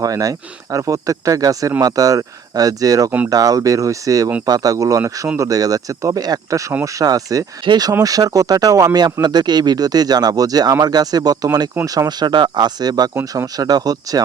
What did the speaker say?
হয় নাই। আর প্রত্যেকটা গাছের মাথার যে এরকম ডাল বের হয়েছে এবং পাতাগুলো অনেক সুন্দর দেখা যাচ্ছে। তবে একটা সমস্যা আছে, সেই সমস্যার কথাটাও আমি আপনাদেরকে এই ভিডিওতে জানাবো যে আমার গাছে বর্তমানে কোন সমস্যাটা আছে বা কোন সমস্যাটা হচ্ছে।